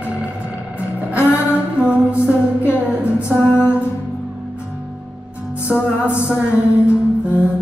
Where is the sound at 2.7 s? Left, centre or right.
Right.